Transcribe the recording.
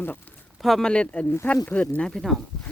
ดอกเพาะเมล็ดอันพันธุ์พืชนะพี่น้อง